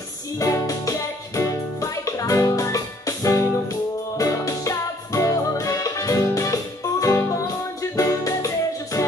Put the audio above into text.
Se é Jack, vai pra lá. Se não for, já foi. O bonde do desejo.